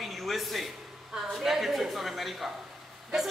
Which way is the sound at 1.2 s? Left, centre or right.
Centre.